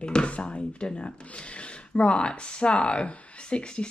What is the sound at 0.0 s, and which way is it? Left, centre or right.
Speech, left.